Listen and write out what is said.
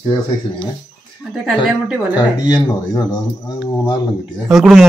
ചെറിയ സൈസ് മീനെ മറ്റേ കല്ലേമുട്ടി പോലെ. കടിയെന്ന് പറയും. ഇതുണ്ട്, അത് മൂന്നാലെണ്ണം കിട്ടിയേ. അത് കൂടെ.